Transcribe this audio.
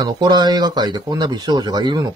ホラー映画界でこんな美少女がいるの。